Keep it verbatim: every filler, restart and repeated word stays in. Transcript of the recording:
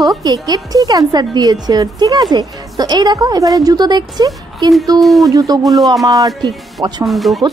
কে কে ঠিক অ্যান্সার দিয়েছে, ঠিক আছে? তো এই দেখো, এবারে জুতো দেখছি, কিন্তু জুতোগুলো আমার ঠিক পছন্দ হচ্ছে।